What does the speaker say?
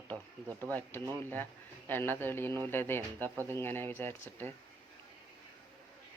കേട്ടോ. ഇതൊട്ട് വറ്റണമില്ല, എണ്ണ തെളിയണമില്ല. ഇത് എന്താ ഇതിങ്ങനെ വിചാരിച്ചിട്ട്.